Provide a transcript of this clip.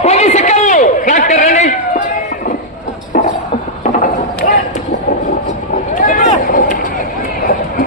10 సెకండ్లు. ట్రాక్టర్ రండి.